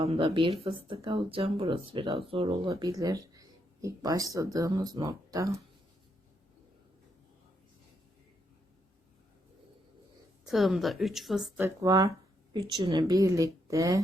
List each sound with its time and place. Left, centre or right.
0.0 s speech: right
10.4 s speech: centre